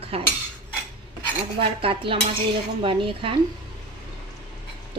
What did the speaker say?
খায়। একবার কাতলা মাছ এইরকম বানিয়ে খান।